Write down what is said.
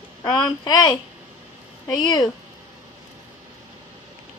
Hey. Hey you.